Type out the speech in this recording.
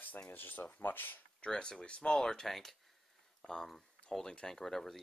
This thing is just a much drastically smaller tank, holding tank or whatever.